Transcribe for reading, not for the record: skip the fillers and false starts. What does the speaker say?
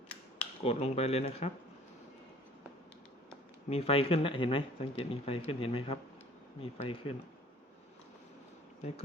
กดลงไปเลยนะครับ มีไฟขึ้นแล้วเห็นไหมสังเกตมีไฟขึ้นเห็นไหมครับ มีไฟขึ้น แล้วก็